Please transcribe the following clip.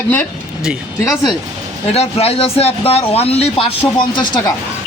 Magnet. জি। ঠিক আছে, এটার প্রাইস আছে আপনার অনলি 550 টাকা।